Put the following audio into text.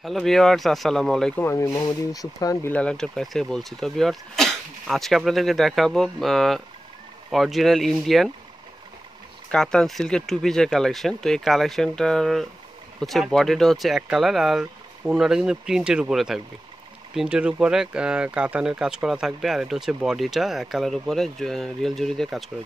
Hello viewers, আসসালামু আলাইকুম। আমি মোহাম্মদ ইউসুফ খান, বিলাল এন্টারপ্রাইজ থেকে বলছি। তো ভিউয়ার্স, আজকে আপনাদেরকে দেখাবো অরিজিনাল ইন্ডিয়ান কাতান সিল্কের টু পিসের কালেকশন। তো এই কালেকশনটার হচ্ছে বডিটা হচ্ছে এক কালার, আর ওড়নাটা কিন্তু প্রিন্টের উপরে থাকবে। প্রিন্টের উপরে কাতানের কাজ করা থাকবে। আর এটা হচ্ছে বডিটা এক কালার উপরে রিয়েল জরি দিয়ে কাজ করা।